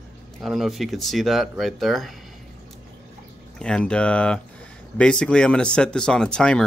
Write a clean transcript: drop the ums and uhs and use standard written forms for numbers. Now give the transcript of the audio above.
I don't know if you could see that right there. And basically I'm going to set this on a timer.